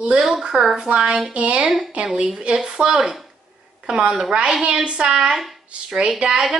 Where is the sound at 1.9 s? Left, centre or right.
Right.